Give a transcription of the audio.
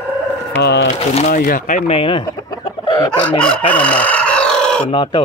Tus no yog qaib me na, qaib me, qaib no mas tus no tej